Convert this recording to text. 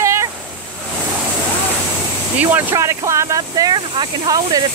There? Do you want to try to climb up there? I can hold it if